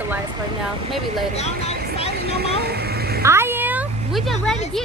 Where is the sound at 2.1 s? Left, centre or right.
Right.